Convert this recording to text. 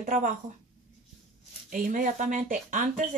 Trabajo e inmediatamente antes de